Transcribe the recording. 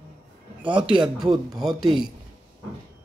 बहुत ही अद्भुत, बहुत ही।